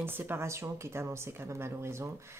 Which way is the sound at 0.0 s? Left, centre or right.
Right.